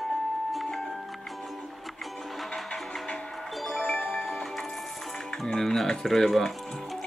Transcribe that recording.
Ini namanya acara ya, Pak.